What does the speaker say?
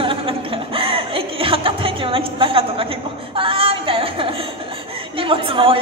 なんか博多駅の中とか結構あーみたいな、荷物も多い。